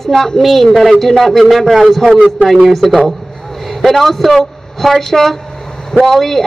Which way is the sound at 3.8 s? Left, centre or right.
Centre.